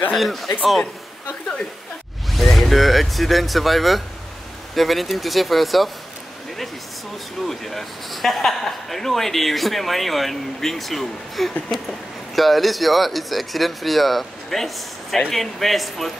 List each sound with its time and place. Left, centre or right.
0.1 s speech: centre
2.3 s speech: centre
7.4 s speech: centre